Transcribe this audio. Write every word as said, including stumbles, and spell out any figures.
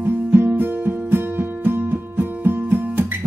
(no speech)